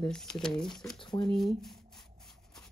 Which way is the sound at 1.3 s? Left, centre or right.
Centre.